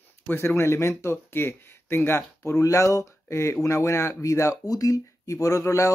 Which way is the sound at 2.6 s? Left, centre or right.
Left.